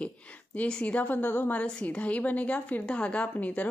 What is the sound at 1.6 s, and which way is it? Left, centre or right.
Speech, centre.